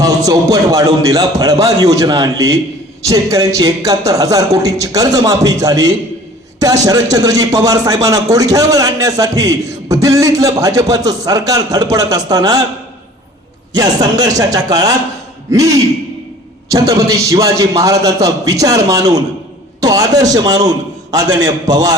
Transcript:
भाव चौपट वाढवून दिला, फळबाग योजना आणली, शेतकऱ्यांची 71,000 कोटींची कर्जमाफी झाली. त्या शरदचंद्रजी पवार साहेबांना गुडघ्यावर आणण्यासाठी दिल्लीतलं भाजपाचं सरकार धडपडत असताना या संघर्षाच्या काळात मी छत्रपती शिवाजी महाराजांचा विचार मानून, तो आदर्श मानून आदरणीय पवार.